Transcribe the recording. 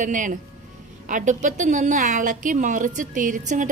തന്നെയാണ്. അടുപ്പത്ത് നിന്ന് അളക്കി മറിച്ച് തിരിച്ചിങ്ങോട്ട്.